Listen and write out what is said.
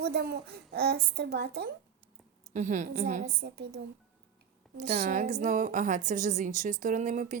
Будемо стрибати. Зараз я піду. Так, знову. Ага, це вже з іншої сторони ми.